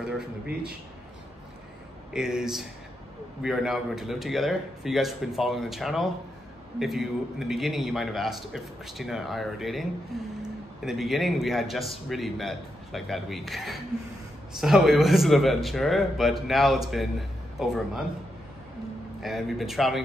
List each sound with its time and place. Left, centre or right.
2.1 s a man's voice: centre
19.2 s a man's voice: centre